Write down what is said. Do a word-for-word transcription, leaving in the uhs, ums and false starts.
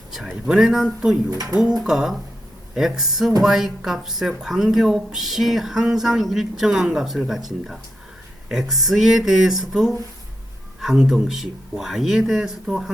자, 이번에는 또 요거가 x, y 값에 관계없이 항상 일정한 값을 가진다. x에 대해서도 항등식, y에 대해서도.